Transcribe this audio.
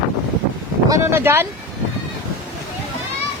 Ano na dyan?